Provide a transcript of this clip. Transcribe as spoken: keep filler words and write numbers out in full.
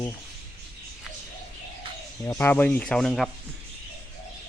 เดี๋ยวพาไปอีกเสาหนึ่งครับ